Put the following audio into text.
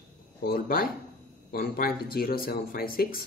whole by 1.0756.